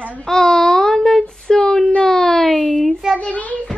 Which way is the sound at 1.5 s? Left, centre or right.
Left.